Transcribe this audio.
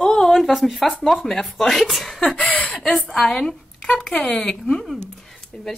Und was mich fast noch mehr freut, ist ein Cupcake. Den werde ich